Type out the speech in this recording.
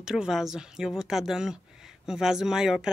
Outro vaso. E eu vou tá dando um vaso maior pra